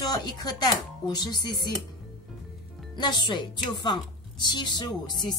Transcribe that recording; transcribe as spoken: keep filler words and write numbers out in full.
说一颗蛋五十 C C，那水就放七十五 C C。